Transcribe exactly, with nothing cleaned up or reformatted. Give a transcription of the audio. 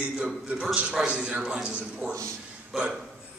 The, the purchase price of these airplanes is important, but